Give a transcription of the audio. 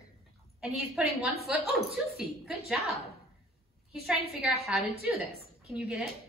And he's putting one foot, oh, 2 feet, good job. He's trying to figure out how to do this. Can you get in?